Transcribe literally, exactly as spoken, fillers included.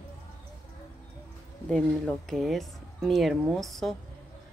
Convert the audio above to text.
De lo que es mi hermoso.